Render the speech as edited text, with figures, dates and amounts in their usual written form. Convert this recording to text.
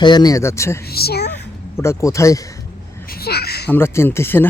নিয়ে যাচ্ছে, ওটা কোথায় আমরা চিনতেছি না।